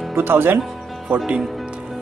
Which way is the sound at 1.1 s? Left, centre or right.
Centre.